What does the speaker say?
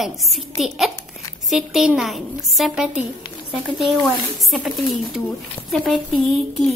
68, 69, 70, 71, 72, 73.